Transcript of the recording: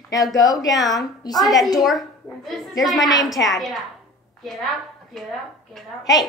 Now go down. You see that door? There's my name tag. Get out. Get out. Get out. Get out. Hey.